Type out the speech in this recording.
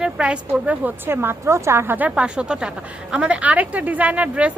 Price পড়বে হচ্ছে মাত্র 4500 টাকা। আমাদের আরেকটা ডিজাইনার ড্রেস।